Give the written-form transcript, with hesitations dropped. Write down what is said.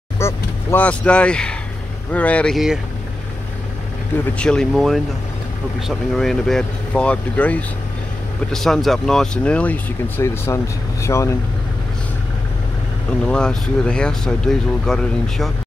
Well, last day, we're out of here. Bit of a chilly morning, probably something around about 5 degrees. But the sun's up nice and early, as you can see the sun's shining on the last view of the house, so Diesel got it in shot.